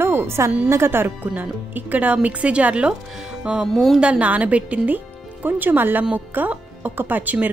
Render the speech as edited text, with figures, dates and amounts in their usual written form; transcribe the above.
సన్నగా తరుక్కున్నాను. ఇక్కడ మిక్సీ జార్లో మూంగ్ దాల్ నానబెట్టింది, కొంచెం అల్లం ముక్క, ఒక పచ్చిమిరపకాయ.